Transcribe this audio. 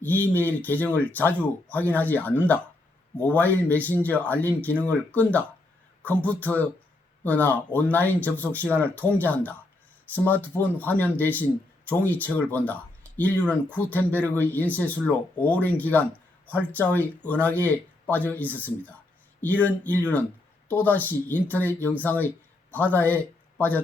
이메일 계정을 자주 확인하지 않는다. 모바일 메신저 알림 기능을 끈다. 컴퓨터나 온라인 접속 시간을 통제한다. 스마트폰 화면 대신 종이책을 본다. 인류는 구텐베르그의 인쇄술로 오랜 기간 활자의 은하계에 빠져 있었습니다. 이런 인류는 또다시 인터넷 영상의 바다에 빠졌.